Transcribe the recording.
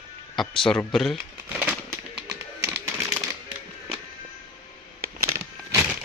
Absorber.